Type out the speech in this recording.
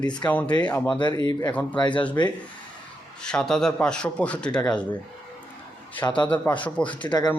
ডিসকাউন্টে আমাদের এই এখন প্রাইস আসবে 7565 টাকা আসবে। 7565 টাকার।